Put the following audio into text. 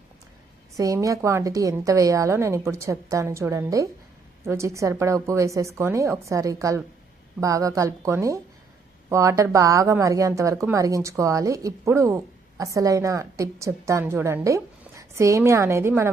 సేమియా క్వాంటిటీ ఎంత వేయాలో నేను ఇప్పుడు చెప్తాను చూడండి. రుచికి సరిపడా ఉప్పు వేసేసుకొని ఒకసారి బాగా కలుపుకొని వాటర్ బాగా మరిగేంత వరకు మరిగించుకోవాలి. ఇప్పుడు అసలైన టిప్ చెప్తాను చూడండి. సేమియా అనేది మనం